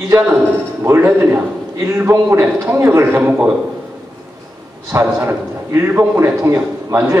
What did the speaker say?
이자는 뭘 했느냐? 일본군의 통역을 해먹고 산 사람입니다. 일본군의 통역. 만주에.